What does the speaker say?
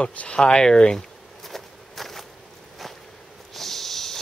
Tiring.